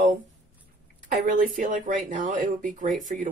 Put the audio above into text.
I really feel like right now it would be great for you to